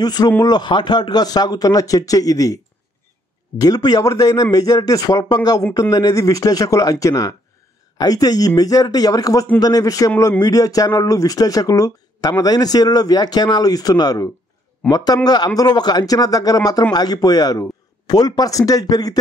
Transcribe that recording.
News రూముల్లో hot హాట్గా సాగుతున్న చర్చ ఇది. గెలుపు ఎవరిదైనా మెజారిటీ స్వల్పంగా ఉంటుందనేది విశ్లేషకుల అంచనా. అయితే ఈ మెజారిటీ ఎవరికి వస్తుందనే విషయంలో మీడియా ఛానళ్లు, విశ్లేషకులు తమదైన శైలిలో వ్యాఖ్యానాలు ఇస్తున్నారు. మొత్తంగా అందరూ ఒక అంచనా దగ్గర మాత్రం ఆగిపోయారు. పోల్ పర్సంటేజ్ పెరిగితే.